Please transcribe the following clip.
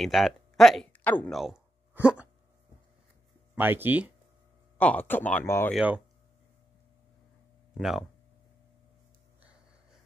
That. Hey, I don't know. Mikey. Oh, come on, Mario. No.